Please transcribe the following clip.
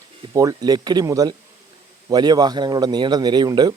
ഇപ്പോൾ ലക്കിടി മുതൽ വലിയ വാഹനങ്ങളുടെ നീണ്ട നിരയുണ്ട്.